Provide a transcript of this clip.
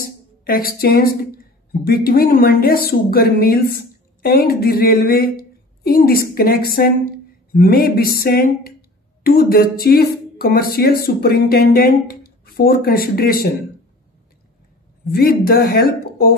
Exchanged between Mandya Sugar Mills and the railway in this connection may be sent to the Chief Commercial Superintendent for consideration. With the help of